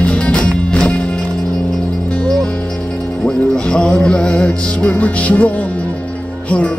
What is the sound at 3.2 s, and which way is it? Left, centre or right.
Music, centre.